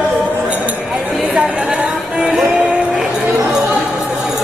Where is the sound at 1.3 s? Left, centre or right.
Centre.